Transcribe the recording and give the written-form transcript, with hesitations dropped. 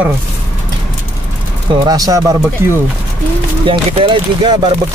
Tuh, rasa barbecue. Yang kita lihat juga barbecue.